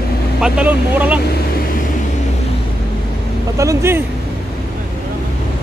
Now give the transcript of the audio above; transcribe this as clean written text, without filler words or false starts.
Pantalon, mura lang. Pantalon, G.